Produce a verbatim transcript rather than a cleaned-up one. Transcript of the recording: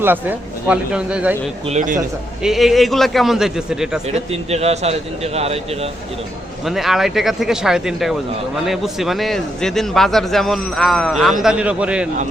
আছে, কোয়ালিটি অনুযায়ী যায়। কোয়ালিটি। আচ্ছা, আচ্ছা। এই এই- এইগুলা কেমন যাইতেছে রেট আজকে? এটা তিন টাকা, সাড়ে তিন টাকা, আড়াই টাকা এরকম। মানে আড়াই টাকা থেকে সাড়ে তিন টাকা পর্যন্ত। মানে বুঝছি, মানে যেদিন বাজার যেমন আ, আমদানির উপরে।